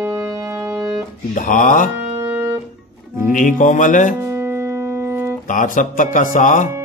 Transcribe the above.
धा, नी कोमल है, तार सप्तक का सा।